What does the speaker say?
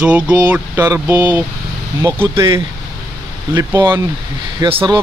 जोगो, टर्बो, मकुते, लिपॉन या सर्व.